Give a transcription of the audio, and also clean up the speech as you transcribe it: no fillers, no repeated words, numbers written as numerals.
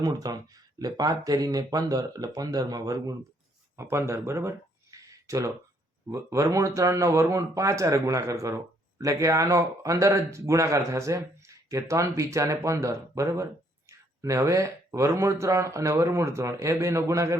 વર્ગમૂળ 3, એટલે 5 તેરીને 15, એટલે 15માં વર્ગમૂળ 15, બરાબર. ચલો, વર્ગમૂળ 3નો વર્ગમૂળ 5 આરે ગુણાકાર કરો, એટલે કે આનો અંદર જ ગુણાકાર થશે કે 3 પીચાને 15, બરાબર. અને હવે વર્ગમૂળ 3 અને વર્ગમૂળ 3 એ બેનો ગુણાકાર.